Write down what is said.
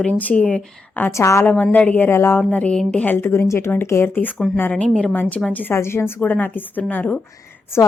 గురించి చాలామంది అడిగారు, ఎలా ఉన్నారు, ఏంటి, హెల్త్ గురించి ఎటువంటి కేర్ తీసుకుంటున్నారని. మీరు మంచి మంచి సజెషన్స్ కూడా నాకు ఇస్తున్నారు. సో.